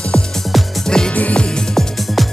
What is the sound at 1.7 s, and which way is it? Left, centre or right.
Music, centre.